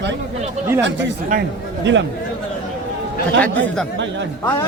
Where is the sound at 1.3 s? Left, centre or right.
Right.